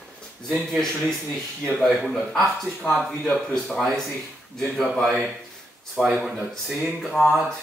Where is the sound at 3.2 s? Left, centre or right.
Centre.